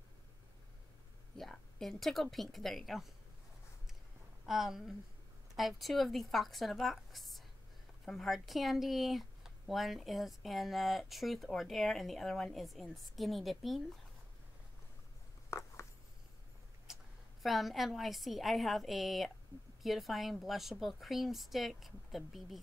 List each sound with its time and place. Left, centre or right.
1.3 s a woman's voice: centre
4.5 s speech: centre
15.5 s a sound: left
16.8 s a woman's voice: centre